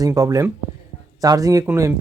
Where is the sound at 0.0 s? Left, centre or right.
Centre.